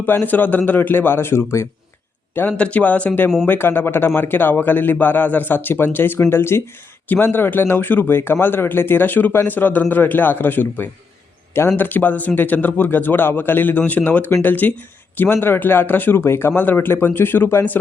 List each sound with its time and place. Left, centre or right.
0.2 s speech: left